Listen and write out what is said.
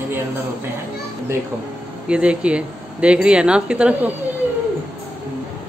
भी अंदर होते हैं। देखो, ये देखिए, देख रही है ना आपकी तरफ को।